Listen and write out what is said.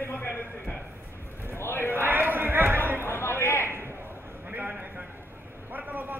Make nyt sinne. Vartalo.